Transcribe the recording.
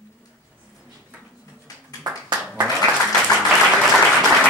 Voilà.